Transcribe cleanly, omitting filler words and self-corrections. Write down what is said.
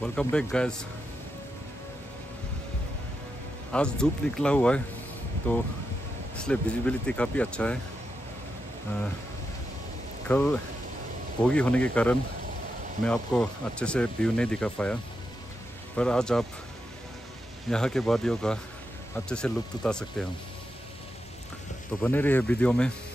Welcome back guys. आज धूप निकला हुआ है तो इसलिए विजिबिलिटी काफ़ी अच्छा है। कल फोगी होने के कारण मैं आपको अच्छे से व्यू नहीं दिखा पाया, पर आज आप यहाँ के वादियों का अच्छे से लुत्फ़ उठा सकते हो। तो बने रहिए वीडियो में।